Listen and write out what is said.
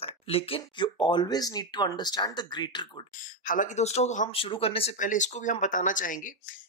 है, लेकिन you always need to understand the greater good. हालांकि दोस्तों, हम शुरू करने से पहले इसको भी हम बताना चाहेंगे।